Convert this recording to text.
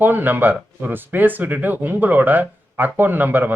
Number ஒரு space விட்டுட்டு உங்களோட அக்கௌண்ட் நம்பரை.